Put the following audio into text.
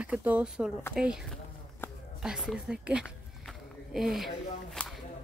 Más que todo solo ella. Así es de que.